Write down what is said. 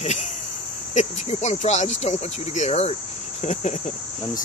If you want to try, I just don't want you to get hurt. Let me see.